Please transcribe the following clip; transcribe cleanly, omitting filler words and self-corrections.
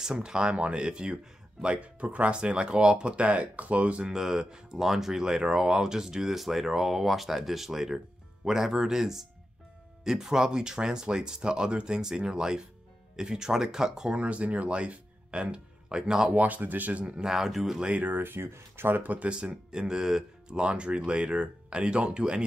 Some time on it. If you like procrastinate, like, oh, I'll put that clothes in the laundry later, oh, I'll just do this later, oh, I'll wash that dish later. Whatever it is, it probably translates to other things in your life. If you try to cut corners in your life and like not wash the dishes now, do it later. If you try to put this in the laundry later and you don't do